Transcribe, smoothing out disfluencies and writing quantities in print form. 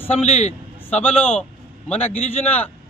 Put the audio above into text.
assembly సభలో మన గిరిజన